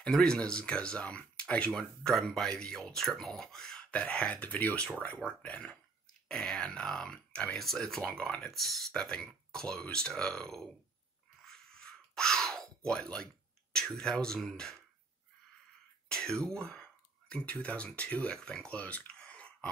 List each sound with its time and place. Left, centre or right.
0.0 s speech: centre
11.4 s a sound: centre
13.7 s speech: centre
16.1 s speech: centre